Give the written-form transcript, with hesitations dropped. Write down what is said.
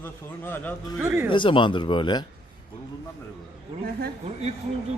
Sorun hala duruyor. Ne zamandır böyle? İlk kurulduğu.